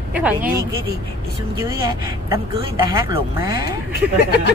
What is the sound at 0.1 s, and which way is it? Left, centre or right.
Speech, centre.